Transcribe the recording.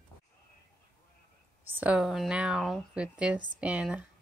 So now with this being